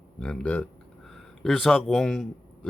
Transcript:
네, 140.